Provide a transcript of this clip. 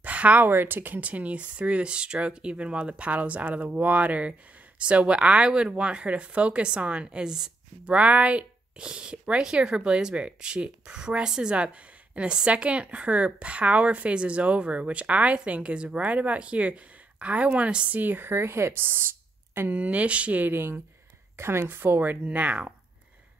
power to continue through the stroke even while the paddle's out of the water. So what I would want her to focus on is right here, her blazeberry. She presses up, and the second her power phase is over, which I think is right about here, I want to see her hips initiating coming forward now.